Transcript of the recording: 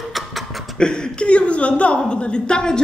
Criamos uma nova modalidade.